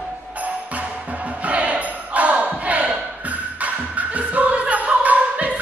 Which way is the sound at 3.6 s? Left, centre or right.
Right.